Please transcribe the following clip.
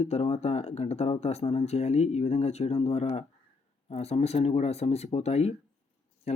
తర్వాత గంట తర్వాత స్నానం చేయాలి. ఈ విధంగా చేయడం ద్వారా సమస్యలన్నీ కూడా సమసిపోతాయి.